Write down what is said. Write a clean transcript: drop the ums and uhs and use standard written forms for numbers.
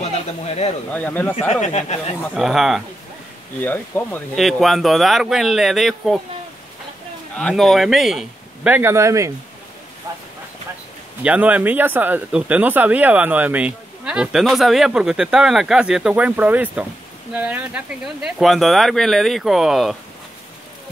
Andar de mujerero. No, ya me lazaron, dije, entre yo mismo así. Ajá. Y ay, ¿cómo? Dije yo. Y cuando Darwin le dijo, Noemí, venga Noemí. Ya Noemí, usted no sabía, va Noemí. Usted no sabía porque usted estaba en la casa y esto fue improviso. La verdad que yo Cuando Darwin le dijo,